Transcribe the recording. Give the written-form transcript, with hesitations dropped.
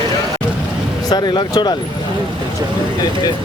Sir ఇలా చూడాలి.